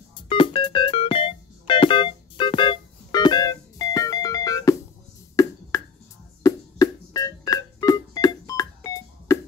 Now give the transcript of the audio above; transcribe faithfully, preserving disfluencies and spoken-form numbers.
(no speech)